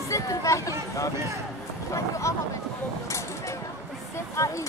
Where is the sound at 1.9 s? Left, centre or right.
Left.